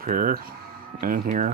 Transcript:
Here and here.